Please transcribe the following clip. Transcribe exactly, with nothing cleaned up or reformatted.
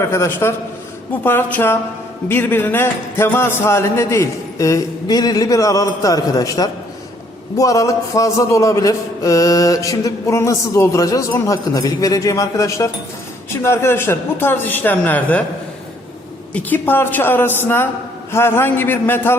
Arkadaşlar, bu parça birbirine temas halinde değil. E, belirli bir aralıkta arkadaşlar. Bu aralık fazla da olabilir. E, şimdi bunu nasıl dolduracağız, onun hakkında bilgi vereceğim arkadaşlar. Şimdi arkadaşlar, bu tarz işlemlerde iki parça arasına herhangi bir metal